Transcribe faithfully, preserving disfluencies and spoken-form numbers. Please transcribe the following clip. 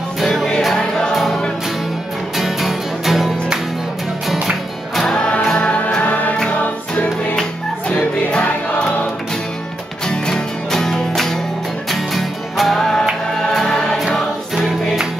Sloopy, hang on. Hang on, Sloopy, Sloopy, hang on. Hang on, Sloopy.